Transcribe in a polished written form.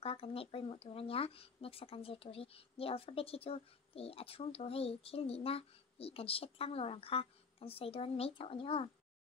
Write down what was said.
Kan ngaih pawimawh tur ania. Next a kan zir tur hi the alphabet hi chu ih a chhung thu hei thil nihna ih kan hriat tlang lawr ang kha kan sawi dawn mai chauh a ni aw.